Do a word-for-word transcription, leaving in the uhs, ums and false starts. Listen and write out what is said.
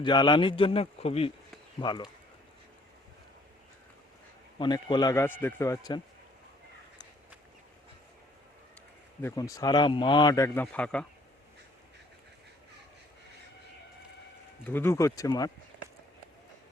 জ্বালানির জন্য খুবই ভালো। অনেক কলা গাছ দেখতে পাচ্ছেন। দেখুন সারা মাঠ একদম ফাঁকা, ধুধু করছে মাঠ।